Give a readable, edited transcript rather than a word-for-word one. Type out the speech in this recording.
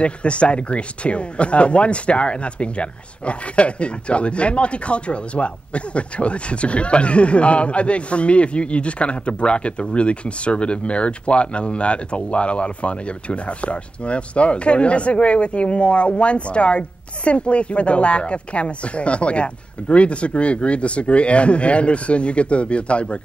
This side agrees too. 1 star, and that's being generous. Okay. Totally. And multicultural as well. I totally disagree. But I think for me, if you just kind of have to bracket the really conservative marriage plot, and other than that, it's a lot of fun. I give it 2.5 stars. 2.5 stars. Couldn't disagree with you more. 1 star, simply for the lack of chemistry. Like agree, disagree, agree, disagree. And Anderson, you get to be a tiebreaker.